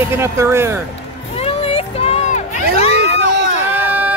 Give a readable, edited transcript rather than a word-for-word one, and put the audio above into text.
Picking up the rear. Annalisa! Annalisa!